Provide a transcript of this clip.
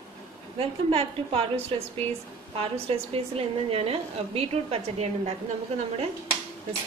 Welcome back to Paru's Recipes. Paru's റെസിപ്പീസിൽ ഇന്ന് ഞാൻ beetroot പച്ചടിയാണ് ഉണ്ടാക്കുന്നത്. നമുക്ക് നമ്മുടെ